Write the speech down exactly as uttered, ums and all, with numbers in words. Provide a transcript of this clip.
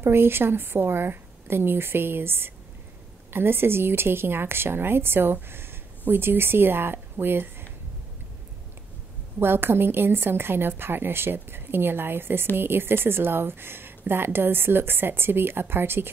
Preparation for the new phase. And this is you taking action, right? So we do see that with welcoming in some kind of partnership in your life. This may, if this is love, that does look set to be a particular